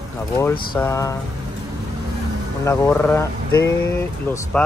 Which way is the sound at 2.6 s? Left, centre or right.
Centre.